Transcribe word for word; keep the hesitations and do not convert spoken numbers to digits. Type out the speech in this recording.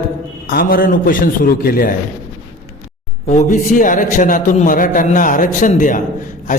आमरण उपोषण सुरू केले आहे. ओबीसी आरक्षणातून मराठ्यांना आरक्षण द्या.